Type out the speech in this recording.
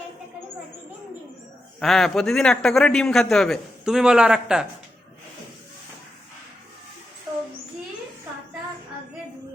একটা করে প্রতিদিন ডিম। হ্যাঁ, প্রতিদিন একটা করে ডিম খেতে হবে। তুমি বলো আর একটা। সবজি কাটার আগে ধুয়ে।